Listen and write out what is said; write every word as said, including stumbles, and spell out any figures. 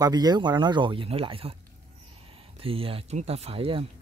Qua video Quang đã nói rồi, giờ nói lại thôi. Thì chúng ta phải.